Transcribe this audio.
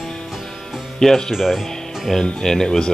yesterday, and it was